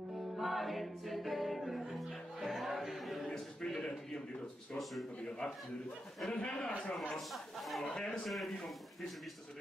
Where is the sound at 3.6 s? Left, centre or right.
Left.